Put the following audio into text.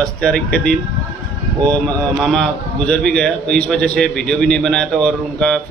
10 तारीख के दिन वो मामा गुजर भी गया, तो इस वजह से वीडियो भी नहीं बनाया था और उनका।